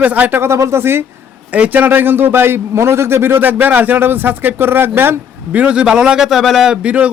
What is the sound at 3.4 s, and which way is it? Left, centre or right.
A man's voice, right.